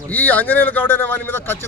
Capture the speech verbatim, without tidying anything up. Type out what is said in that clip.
ఈ ఆంజనేయులు గౌడ్ అనే వాని మీద ఖచ్చితంగా.